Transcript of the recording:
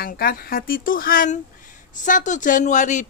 Menyenangkan hati Tuhan. 1 Januari.